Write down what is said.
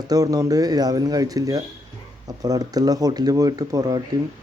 നേരത്തെ ഓടുന്നതുകൊണ്ട് രാവിലെ കഴിച്ചില്ല. അപ്പോൾ അടുത്തുള്ള ഹോട്ടലിൽ പോയിട്ട് പൊറോട്ടയും.